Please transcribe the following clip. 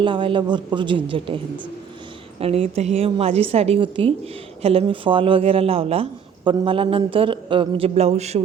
लावायला भरपूर झंझट आहे ह्यांचं. आणि इथं हे माझी साडी होती, ह्याला मी फॉल वगैरे लावला, पण मला नंतर म्हणजे ब्लाऊज.